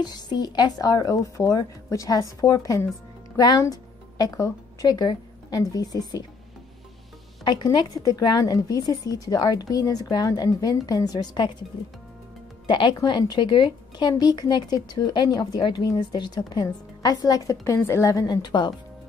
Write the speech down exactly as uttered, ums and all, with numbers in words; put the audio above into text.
H C S R O four, which has four pins: ground, echo, trigger, and V C C. I connected the ground and V C C to the Arduino's ground and V I N pins respectively. The echo and trigger can be connected to any of the Arduino's digital pins. I selected pins eleven and twelve.